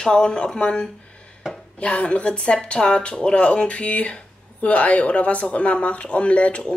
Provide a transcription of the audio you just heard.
Schauen, ob man ja ein Rezept hat oder irgendwie Rührei oder was auch immer macht, Omelette.